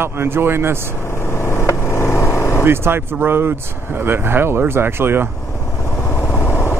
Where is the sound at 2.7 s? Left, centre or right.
Right.